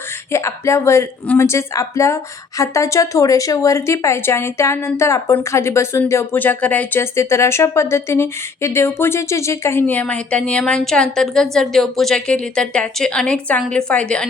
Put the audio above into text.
हे आपल्या वर म्हणजेच आपल्या हाताच्या थोडेसे वरती पाहिजे आणि त्यानंतर आपण खाली बसून देवपूजा करायची असते. तर अशा पद्धतीने हे देवपूजेचे जे काही नियम आहेत त्या नियमांच्या अंतर्गत जर देवपूजा केली तर त्याचे अनेक चांगले फायदे.